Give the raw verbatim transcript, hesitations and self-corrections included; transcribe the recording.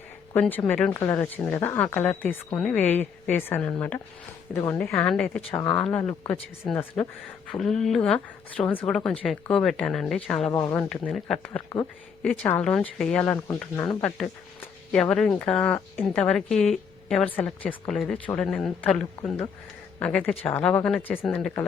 కొంచెం maroon colour వచ్చింది కదా, ఆ కలర్ తీసుకొని వే వేసాను అనమాట. ఇదిగోండి, హ్యాండ్ అయితే చాలా లుక్ వచ్చేసింది అసలు. ఫుల్గా స్టోన్స్ కూడా కొంచెం ఎక్కువ పెట్టానండి, చాలా బాగుంటుందని కట్ వర్క్. ఇది చాలా రోజు వేయాలనుకుంటున్నాను, బట్ ఎవరు ఇంకా ఇంతవరకు ఎవరు సెలెక్ట్ చేసుకోలేదు. చూడండి ఎంత లుక్ ఉందో, నాకైతే చాలా బాగా నచ్చేసిందండి కలర్.